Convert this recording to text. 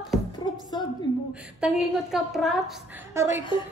Props sabi mo. Tangingot ka, props. Aray ko.